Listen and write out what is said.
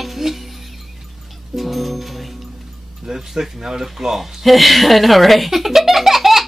Oh boy. Lipstick, now lip gloss. I know, right?